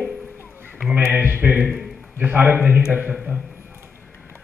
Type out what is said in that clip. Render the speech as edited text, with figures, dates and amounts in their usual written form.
मैं इस पे जसारत नहीं कर सकता।